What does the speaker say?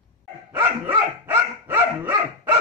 (no speech)